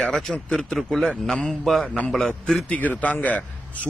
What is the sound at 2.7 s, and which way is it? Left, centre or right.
Speech, left.